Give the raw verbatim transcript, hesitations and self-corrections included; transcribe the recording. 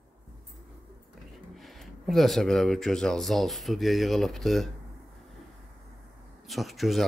Burada isə belə bir gözəl zal studiya yığılıbdır. Çox gözəl.